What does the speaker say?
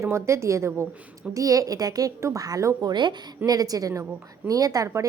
এর মধ্যে দিয়ে দেবো। দিয়ে এটাকে একটু ভালো করে নেড়ে চেড়ে নেবো। নিয়ে তারপরে।